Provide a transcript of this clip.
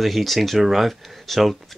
The heatsink to arrive. So.